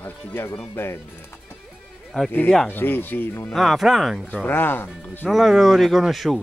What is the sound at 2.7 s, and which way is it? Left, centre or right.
Speech, left.